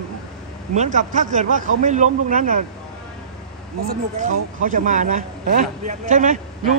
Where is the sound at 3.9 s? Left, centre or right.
Right.